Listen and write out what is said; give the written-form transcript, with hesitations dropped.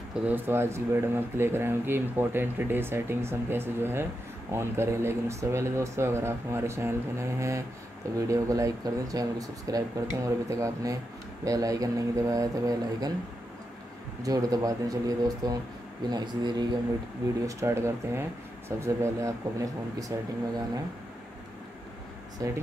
तो दोस्तों आज की वीडियो में आपके लेकर आया हूँ कि important day settings हम कैसे जो है ऑन करें। लेकिन उससे पहले दोस्तों अगर आप हमारे चैनल पर नए हैं तो वीडियो को लाइक कर दें, चैनल को सब्सक्राइब कर दें और अभी तक आपने बेल आइकन नहीं दबाया तो बेल आइकन जोड़ दबा दें। चलिए दोस्तों बिना किसी देरी के हम वीडियो स्टार्ट करते हैं। सबसे पहले आपको अपने फ़ोन की सेटिंग में जाना है। सेटिंग।